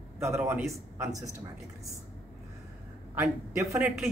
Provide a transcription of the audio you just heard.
The other one is unsystematic risk. And definitely